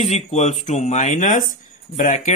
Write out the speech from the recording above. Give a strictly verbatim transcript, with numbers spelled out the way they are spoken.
Is equals to minus bracket.